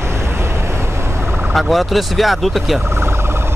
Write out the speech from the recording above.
Agora eu tô nesse viaduto aqui, ó.